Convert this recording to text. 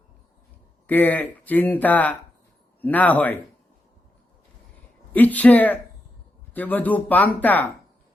કે ચિંતા ના હોય. ઈચ્છે તે બધું પામતા.